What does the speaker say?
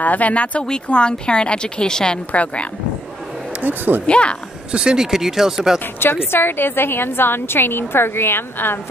And that's a week-long parent education program. Excellent. Yeah. So, Cindy, could you tell us about... Jumpstart is a hands-on training program.